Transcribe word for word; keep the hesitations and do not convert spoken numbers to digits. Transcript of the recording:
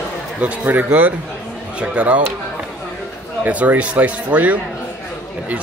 Looks pretty good. Check that out. It's already sliced for you. And each